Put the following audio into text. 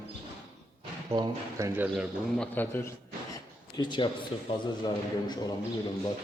Form pencereler bulunmaktadır. İç yapısı fazla zarar görmüş olan bu bölüm.